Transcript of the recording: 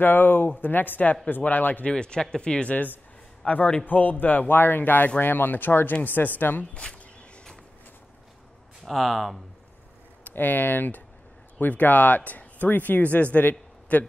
So the next step is what I like to do is check the fuses. I've already pulled the wiring diagram on the charging system. And we've got three fuses that